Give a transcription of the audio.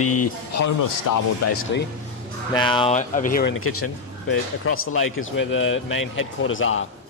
The home of Starboard, basically. Now, over here in the kitchen, but across the lake is where the main headquarters are.